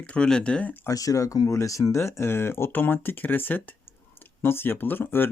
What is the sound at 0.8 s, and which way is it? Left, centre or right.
Speech, left.